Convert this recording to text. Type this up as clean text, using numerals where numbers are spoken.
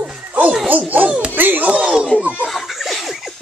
Oh, oh, oh, oh.